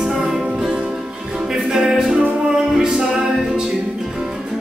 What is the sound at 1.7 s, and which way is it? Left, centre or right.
Music, centre.